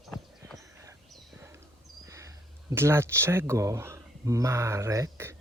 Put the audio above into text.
Dlaczego Marek